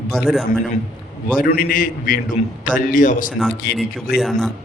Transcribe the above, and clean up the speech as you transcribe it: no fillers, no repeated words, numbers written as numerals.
ബലരാമനും വരുണിനെ വീണ്ടും തല്ലി അവശനാക്കിയിരിക്കുകയാണ്.